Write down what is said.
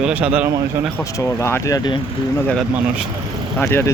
সাধারণ মানুষ অনেক কষ্ট করে, আটি আটি বিভিন্ন জায়গাত মানুষ আটি আটি।